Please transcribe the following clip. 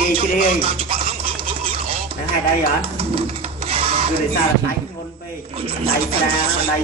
ជ្រាយនឹងហេតុអីអត់គឺដោយសារតែដៃធ្ងន់ពេកដៃស្រាលដៃ។